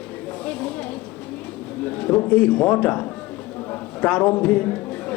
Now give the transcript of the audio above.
এবং এই হটা প্রারম্ভে।